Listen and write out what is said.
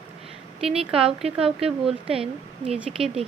তিনি কাউকে কাউকে বলতেন, নিজেকে।